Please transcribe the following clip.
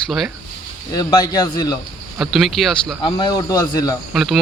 আসলো হে? এ বাইকে আছিল। আর তুমি কি আসলা? আমি অটো আছিলাম। মানে তুমি।